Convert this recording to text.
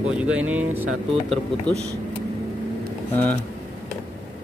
Juga ini satu terputus. Nah.